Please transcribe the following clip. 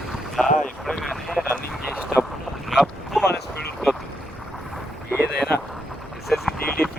ఇలా ఎప్పుడే కానీ రన్నింగ్ చేసేటప్పుడు రప్పు మన స్పీడ్ ఉరకొద్దు. ఏదైనా ఎస్ఎస్సి జీడీ.